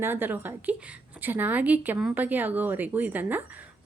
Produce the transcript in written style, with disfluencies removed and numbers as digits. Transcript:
ಏನಾದರೂ ಹಾಕಿ ಚೆನ್ನಾಗಿ ಕೆಂಪಗೆ ಆಗೋವರೆಗೂ ಇದನ್ನು.